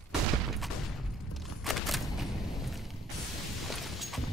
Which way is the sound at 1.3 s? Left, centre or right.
Centre.